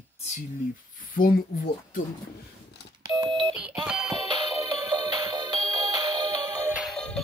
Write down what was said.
Телефон, вот он.